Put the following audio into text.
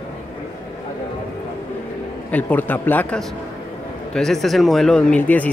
El portaplacas. Entonces este es el modelo 2016.